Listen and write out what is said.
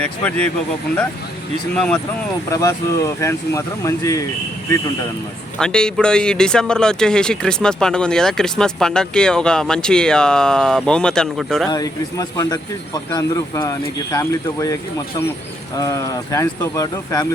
Expect చేయకోకుండా ఈ cinema మాత్రం ప్రభాస్ ఫ్యాన్స్ మాత్రం మంచి ట్రీట్ ఉంటుంది అనమాట. అంటే ఇప్పుడు ఈ డిసెంబర్లో వచ్చేసి క్రిస్మస్ పండుగ ఉంది కదా, క్రిస్మస్ పండగకి ఒక మంచి బహుమతి అనుకుంటారా? ఈ క్రిస్మస్ పండగకి పక్క అందరూ నీకు ఫ్యామిలీతో పోయేకి మొత్తం ఫ్యాన్స్తో పాటు ఫ్యామిలీ.